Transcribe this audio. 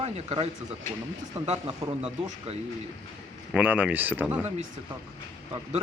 Карається законом. Це стандартна охоронна дошка, і Вона на місці там. Да? Вона на місці, так. Так. До